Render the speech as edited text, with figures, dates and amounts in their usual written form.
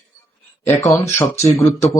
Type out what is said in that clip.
এখন সবচেয়ে গুরুত্বপূর্ণ।